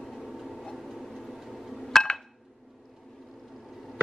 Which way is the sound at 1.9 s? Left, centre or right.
Left.